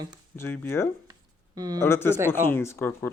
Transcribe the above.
JBL? Ale to jest po Tutaj, o. chińsku akurat.